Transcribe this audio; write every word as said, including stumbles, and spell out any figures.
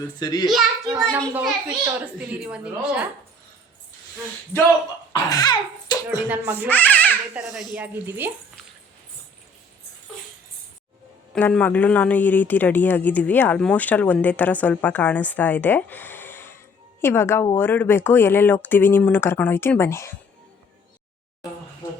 ಸರಿ. ನಮ್ದು ಔಟ್ಫಿಟ್ ತೋರಿಸ್ತೀನಿ ರೀ ಒಂದು ನಿಮಿಷ. ನೋಡಿ, ನನ್ನ ಮಗಳು ಒಂದೇ ಥರ ರೆಡಿ ಆಗಿದ್ದೀವಿ. ನನ್ನ ಮಗಳು ನಾನು ಈ ರೀತಿ ರೆಡಿ ಆಗಿದ್ದೀವಿ. ಆಲ್ಮೋಸ್ಟ್ ಅಲ್ಲಿ ಒಂದೇ ಥರ ಸ್ವಲ್ಪ ಕಾಣಿಸ್ತಾ ಇದೆ. ಇವಾಗ ಹೊರಡಬೇಕು. ಎಲ್ಲೆಲ್ಲಿ ಹೋಗ್ತೀವಿ, ನಿಮ್ಮನ್ನು ಕರ್ಕೊಂಡು ಹೋಗ್ತೀನಿ, ಬನ್ನಿ.